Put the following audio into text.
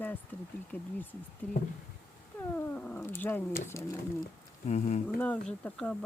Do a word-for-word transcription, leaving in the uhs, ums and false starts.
Сестри, тільки дві сестри, та женяться на ній. Угу. Вона вже така.